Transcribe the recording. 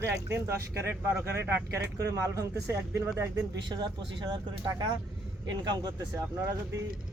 একদিন 10 carat, 12 carat, 8 carat করে মাল ভাঙতেছে, একদিন বাদে একদিন 20,000 25,000 করে টাকা ইনকাম করতেছে। আপনারা যদি